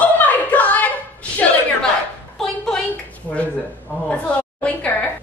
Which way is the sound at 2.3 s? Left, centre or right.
Centre.